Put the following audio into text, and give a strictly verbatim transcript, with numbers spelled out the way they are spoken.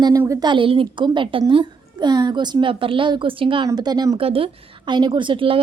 തന്നെ നമുക്ക് തലയിൽ നിൽക്കും. പെട്ടെന്ന് ക്വസ്റ്റ്യൻ പേപ്പറിൽ അത് ക്വസ്റ്റ്യൻ കാണുമ്പോൾ തന്നെ നമുക്കത് അതിനെക്കുറിച്ചിട്ടുള്ള.